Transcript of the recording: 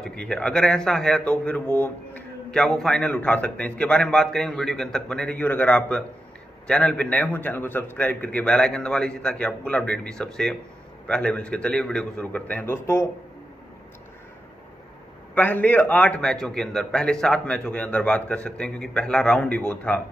चुकी है। अगर ऐसा है तो फिर वो क्या वो फाइनल उठा सकते हैं, इसके बारे में बात करेंगे। वीडियो के अंत तक बने रहिए और अगर आप चैनल पर नए हो चैनल को सब्सक्राइब करके बेल आइकन दबा लीजिए ताकि आपको अपडेट भी सबसे पहले मिल सके। चलिए वीडियो को शुरू करते हैं। दोस्तों, पहले 8 मैचों के अंदर, पहले 7 मैचों के अंदर बात कर सकते हैं क्योंकि पहला राउंड ही वो था।